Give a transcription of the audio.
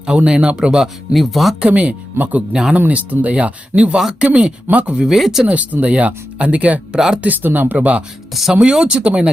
అవునైనా ప్రభా, నీ వాక్యమే మాకు జ్ఞానం ఇస్తుందయ్యా, నీ వాక్యమే మాకు వివేచన ఇస్తుందయ్యా. అందుకే ప్రార్థిస్తున్నాం ప్రభా, సమయోచితమైన.